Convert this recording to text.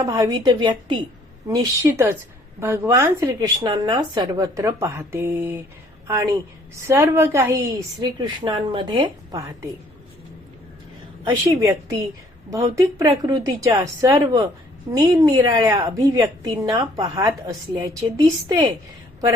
भावित व्यक्ती निश्चितच भगवान श्रीकृष्णांना सर्वत्र पाहते आणि सर्व काही श्रीकृष्णांमध्ये पाहते. अशी व्यक्ती भौतिक प्रकृतीच्या सर्व निरनिराळ्या अभिव्यक्तींना पाहत असल्याचे दिसते.